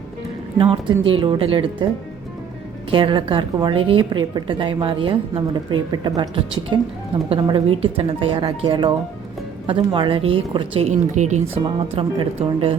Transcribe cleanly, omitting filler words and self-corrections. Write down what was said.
North ഇന്ത്യയിൽ ഉടലെടുത്ത് കേരളക്കാർക്ക് വളരെ പ്രിയപ്പെട്ടതായി മാറിയ നമ്മുടെ പ്രിയപ്പെട്ട ബട്ടർ ചിക്കൻ നമുക്ക് നമ്മുടെ വീട്ടിൽ തന്നെ തയ്യാറാക്കിയാലോ? അതും വളരെ കുറച്ച് ഇൻഗ്രീഡിയൻസ് മാത്രം എടുത്തുകൊണ്ട്.